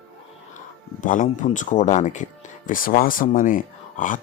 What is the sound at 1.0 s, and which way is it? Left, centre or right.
Speech, left.